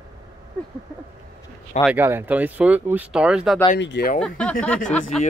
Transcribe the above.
Ai, galera, então esse foi o Stories da Dai Miguel. Vocês viram.